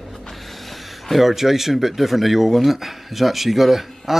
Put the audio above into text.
Here, Jason, a bit different to your one, isn't it? It's actually got a